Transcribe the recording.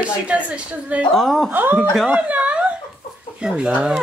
She doesn't know. Oh, God. Hello. Hello.